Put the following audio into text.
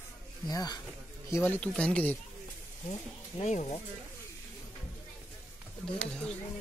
या ये वाली तू पहन के देख। नहीं होगा। देख ले यार।